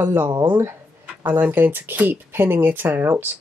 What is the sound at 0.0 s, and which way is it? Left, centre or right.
Speech, right.